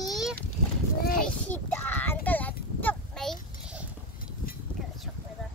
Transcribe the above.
Hei hi dan ka la tawp mai. Ka la chhuak mai dawn.